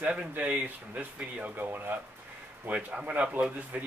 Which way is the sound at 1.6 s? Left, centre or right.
Right.